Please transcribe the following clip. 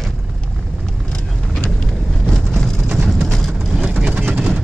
No es que tiene.